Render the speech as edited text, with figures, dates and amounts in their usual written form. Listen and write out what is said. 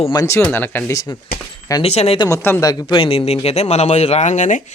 మంచిగా ఉంది అన్న కండిషన్. కండిషన్ అయితే మొత్తం తగ్గిపోయింది దీనికైతే. మనం రాగానే.